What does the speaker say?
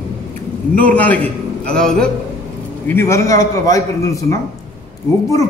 இன்னொரு நாளைக்கு, அதாவது இனி வருங்காலத்தில் வாய்ப்பு இருந்ததுன்னு சொன்னால் ஒவ்வொரு